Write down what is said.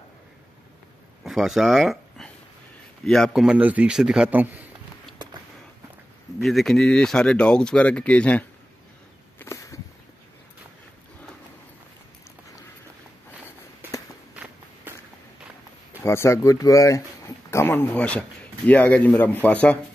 Mufasa, ये आपको मैं नज़दीक से दिखाता हूँ। ये देखें जी, ये सारे डॉग्स वगैरह के केज हैं। Mufasa good boy, come on Mufasa. ये आ गया जी मेरा मुफासा।